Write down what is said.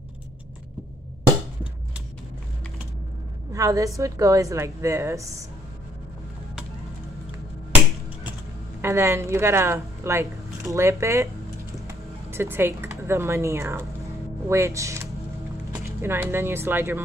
How this would go is like this. And then you got to flip it to take the money out, which, you know, and then you slide your